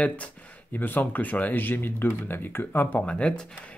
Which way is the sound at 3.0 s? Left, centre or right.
Centre.